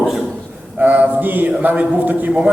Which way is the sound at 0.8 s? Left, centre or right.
Right.